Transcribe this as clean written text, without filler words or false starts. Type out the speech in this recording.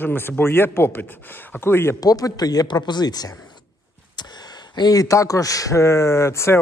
Бо є попит. А коли є попит, то є пропозиція. І також це.